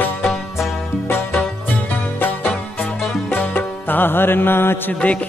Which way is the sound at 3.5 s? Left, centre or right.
Left.